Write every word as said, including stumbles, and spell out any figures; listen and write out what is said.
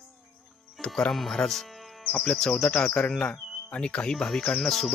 तुकाराम महाराज आपल्या चौदा टाळकऱ्यांना आणि काही भाविकांना सोबत.